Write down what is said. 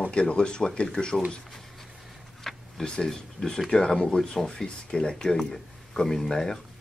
Qu'elle reçoit quelque chose de ce cœur amoureux de son fils qu'elle accueille comme une mère.